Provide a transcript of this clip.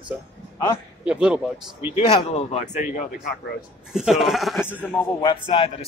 So, huh? You have little bugs. We do have the little bugs. There you go, the cockroach. So this is the mobile website that is